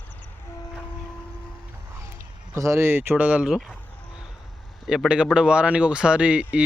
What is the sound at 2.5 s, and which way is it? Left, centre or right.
Speech, right.